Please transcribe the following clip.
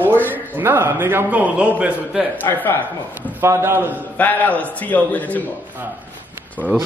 Nah, nigga, I'm going low best with that. All right, 5. Come on. $5. $5. T.O. Lincoln Tempo. All right. So.